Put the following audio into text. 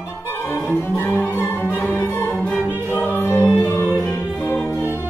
(no speech)